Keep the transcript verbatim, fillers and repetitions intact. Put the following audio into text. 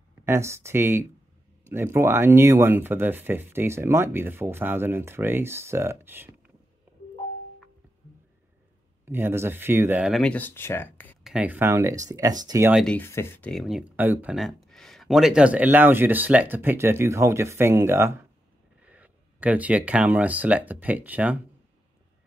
S T, they brought out a new one for the fifty, so it might be the four thousand and three. Search. Yeah, there's a few there. Let me just check. Okay, found it. It's the S T I D fifty. When you open it, what it does, it allows you to select a picture. If you hold your finger, go to your camera, select the picture.